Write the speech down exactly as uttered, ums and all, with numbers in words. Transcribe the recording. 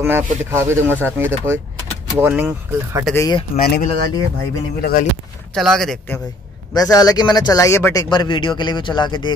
तो मैं आपको दिखा भी दूंगा साथ में। ये देखो वार्निंग हट गई है, मैंने भी लगा ली है, भाई भी ने भी लगा ली। चला के देखते हैं भाई। वैसे हालांकि मैंने चलाई है, बट एक बार वीडियो के लिए भी चला के देख।